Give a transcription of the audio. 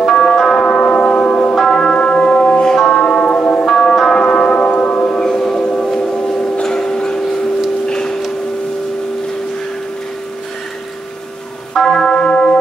(no speech)